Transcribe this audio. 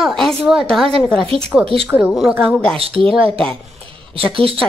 Ez volt az, amikor a fickó kiskorú unokahúgát stírölte, és a kis csaj.